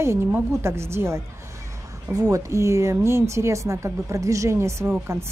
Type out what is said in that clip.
Я не могу так сделать. Вот, и мне интересно как бы продвижение своего концепта.